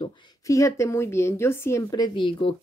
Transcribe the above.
Fíjate muy bien, yo siempre digo